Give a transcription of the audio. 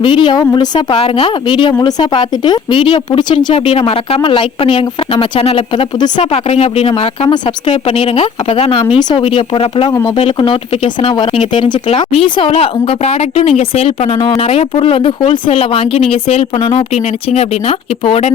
வீடியோவை முழுசா பாருங்க. வீடியோ முழுசா பார்த்துட்டு வீடியோ பிடிச்சிருந்துச்சு அப்படின்னா மறக்காம லைக் பண்ணிருங்க. நம்ம சேனல் இப்பதான் புதுசா பாக்குறீங்க அப்படின்னு மறக்காம சப்ஸ்கிரைப் பண்ணிருங்க. அப்பதான் நான் மீஷோ வீடியோ போடுறப்பல உங்க மொபைலுக்கு நோட்டிபிகேஷனா வரும், நீங்க தெரிஞ்சுக்கலாம். மீஷோல உங்க ப்ராடக்ட்டும் நீங்க சேல் பண்ணணும், நிறைய பொருள் வந்து ஹோல்சேல்ல வாங்கி நீங்க சேல் பண்ணணும் அப்படின்னு நினைச்சீங்க அப்படின்னா இப்போ உடனே.